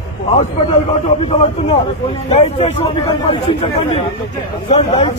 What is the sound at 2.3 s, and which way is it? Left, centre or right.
Speech, left.